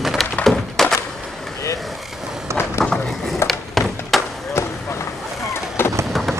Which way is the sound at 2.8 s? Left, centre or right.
Centre.